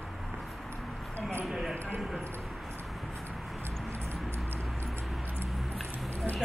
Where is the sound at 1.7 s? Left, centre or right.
Right.